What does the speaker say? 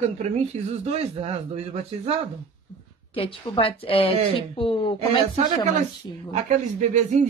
Para mim, fiz os dois, né? Os dois batizados. Que é tipo, tipo, como é que se sabe chama antigo? Aqueles bebezinhos.